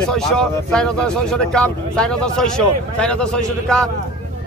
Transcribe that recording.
600, 4600 টাকা, 4600, 4600 টাকা।